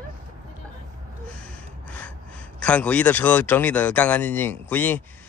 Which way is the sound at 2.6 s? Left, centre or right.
Centre.